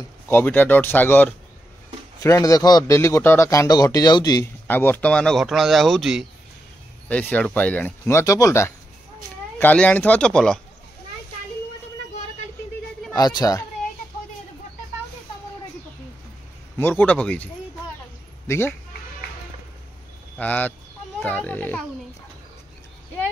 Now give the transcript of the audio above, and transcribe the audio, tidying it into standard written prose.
କବିତା.ସାଗର। Friend ଦେଖ, daily ଗୋଟା ଗୋଟା କାଣ୍ଡ ଘଟି ଯାଉଛି। ଆଉ ବର୍ତ୍ତମାନ ଘଟଣା ଯାହା ହେଉଛି, ଏଇ ସିଆଡ଼ୁ ପାଇଲାଣି ନୂଆ ଚପଲଟା, କାଲି ଆଣିଥିବା ଚପଲ। ଆଚ୍ଛା, ମୋର କୋଉଟା ପକେଇଛି ଦେଖିଆ। ତାରେ।